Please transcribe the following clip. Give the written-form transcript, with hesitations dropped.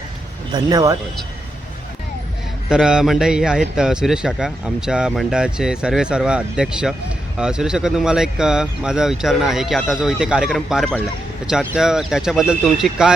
धन्यवाद. तर मंडळी, हे आहेत सुरेश काका, आमच्या मंडळाचे सर्वे सर्व अध्यक्ष. सुरेश काका, तुम्हाला एक माझं विचारणं आहे की आता जो इथे कार्यक्रम पार पडला, त्याच्याबद्दल तुमची काय